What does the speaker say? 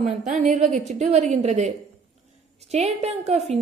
தான் நிர்வகிச்சுட்டு வருகின்றது. State bank of